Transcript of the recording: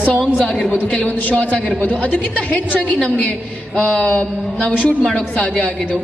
Songs ಆಗಿರ್ಬೋದು, ಕೆಲವೊಂದು shots ಆಗಿರ್ಬೋದು, ಅದಕ್ಕಿಂತ ಹೆಚ್ಚಾಗಿ ನಮಗೆ ನಾವು ಶೂಟ್ ಮಾಡೋಕೆ ಸಾಧ್ಯ ಆಗಿದ್ದು.